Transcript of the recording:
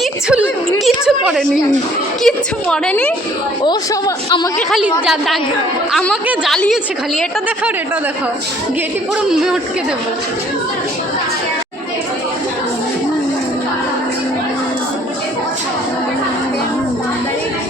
কিচ্ছু কিচ্ছু পড়েনি, কিচ্ছু পড়েনি। ও সব আমাকে খালি যা দাগ আমাকে জ্বালিয়েছে খালি, এটা দেখো আর এটা দেখো, গেটি পুরো মটকে দেবো।